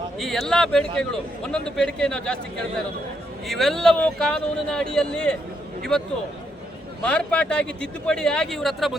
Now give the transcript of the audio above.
ಈ ಎಲ್ಲ ಬೇಡಿಕೆಗಳು, ಒಂದೊಂದು ಬೇಡಿಕೆ ನಾವು ಜಾಸ್ತಿ ಕೇಳ್ತಾ ಇರೋದು, ಇವೆಲ್ಲವೂ ಕಾನೂನಿನ ಅಡಿಯಲ್ಲಿ ಇವತ್ತು ಮಾರ್ಪಾಟಾಗಿ ತಿದ್ದುಪಡಿಯಾಗಿ ಇವ್ರ ಹತ್ರ.